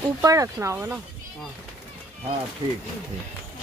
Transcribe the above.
ऊपर रखना होगा ना। हाँ ठीक है।